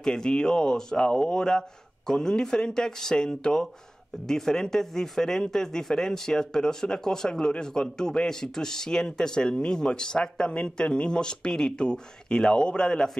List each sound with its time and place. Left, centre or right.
0.0 s speech: centre